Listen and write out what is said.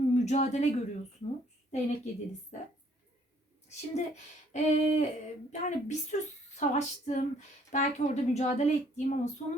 Mücadele görüyorsunuz. Değnek yedilisi. Şimdi yani bir sürü savaştığım, belki orada mücadele ettiğim ama sonunda